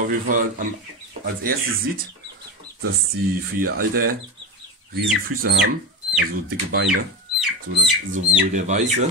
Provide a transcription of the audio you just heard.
Auf jeden Fall als erstes sieht, dass die für ihr Alter riesen Füße haben, also dicke Beine, so dass sowohl der Weiße.